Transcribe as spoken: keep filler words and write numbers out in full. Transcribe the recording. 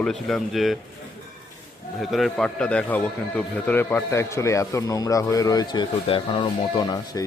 বলেছিলাম যে ভেতরের পার্টটা দেখাবো, কিন্তু ভেতরের পার্টটা অ্যাকচুয়ালি এত নোংরা হয়ে রয়েছে তো দেখানোর মতো না, সেই।